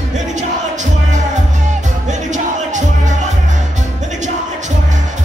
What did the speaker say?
In the Catholic choir, in the Catholic choir, in the Catholic choir.